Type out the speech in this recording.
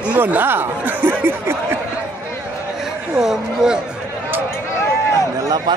Ngona. Ombo. Nela.